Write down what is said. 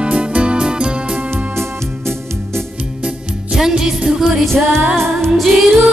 Ciangi stu core, ciangi.